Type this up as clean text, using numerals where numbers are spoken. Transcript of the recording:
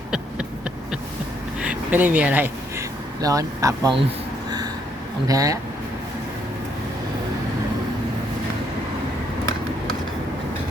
ไม่ได้มีอะไร ร้อนปากพอง ของแท้